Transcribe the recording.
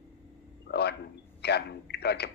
วันจันทร์ก็จะ